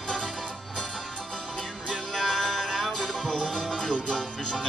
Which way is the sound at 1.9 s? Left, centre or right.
Centre.